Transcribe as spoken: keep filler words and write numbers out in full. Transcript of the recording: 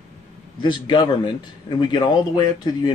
this government, and we get all the way up to the